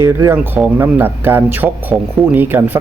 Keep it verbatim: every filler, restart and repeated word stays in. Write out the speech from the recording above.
เรื่องของน้ำหนักการชกของคู่นี้กันสัก